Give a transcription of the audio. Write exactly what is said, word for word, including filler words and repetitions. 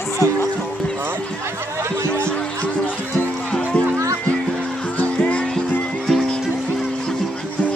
It's so muffled. Huh?